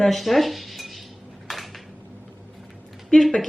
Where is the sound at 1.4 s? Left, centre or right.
Centre.